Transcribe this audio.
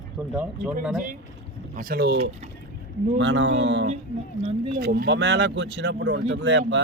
చూడండి, అసలు మనం కుంభమేళాకు వచ్చినప్పుడు ఉంటుందిలే అబ్బా.